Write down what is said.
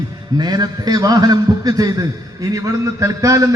നേരത്തെ വാഹനം ബുക്ക് ചെയ്ത് ഇനി ഇവിടുന്ന് തൽക്കാലം.